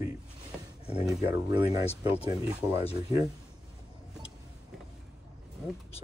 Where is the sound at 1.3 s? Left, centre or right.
Centre.